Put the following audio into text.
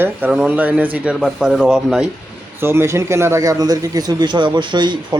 কারণ অনলাইনে চিটার বাটপারের অভাব নাই। সো মেশিন কেনার আগে আপনাদেরকে কিছু বিষয় অবশ্যই ফলো।